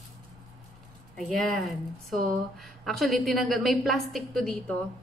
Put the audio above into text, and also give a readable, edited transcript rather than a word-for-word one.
Ayan. So, actually, tinanggal, may plastic to dito.